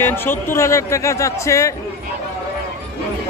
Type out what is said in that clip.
70,000 টাকা যাচ্ছে।